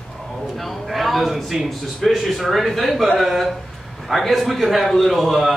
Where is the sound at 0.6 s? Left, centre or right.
Centre.